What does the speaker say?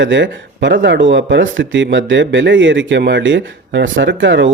ಪರದಾಡುವ ಪರಿಸ್ಥಿತಿ ಮಧ್ಯೆ ಬೆಲೆ ಏರಿಕೆ ಮಾಡಿ ಸರ್ಕಾರವು.